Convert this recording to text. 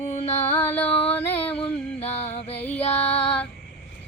నాలోనే ఉన్నావయ్యా.